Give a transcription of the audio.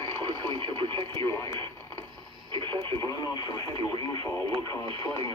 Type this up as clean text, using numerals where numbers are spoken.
Quickly to protect your life. Excessive runoff from heavy rainfall will cause flooding.